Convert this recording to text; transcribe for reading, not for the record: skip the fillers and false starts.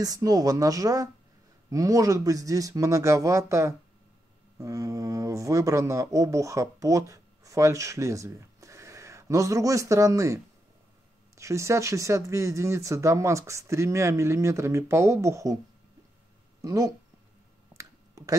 Мясного ножа, может быть, здесь многовато выбрано обуха под фальш-лезвие. Но с другой стороны, 60-62 единицы дамаск с 3 миллиметрами по обуху, ну,